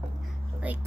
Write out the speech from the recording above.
Like.